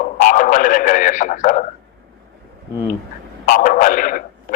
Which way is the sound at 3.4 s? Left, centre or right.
Left.